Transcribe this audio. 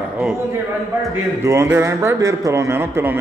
Do underline barbeiro. Do underline barbeiro, pelo menos.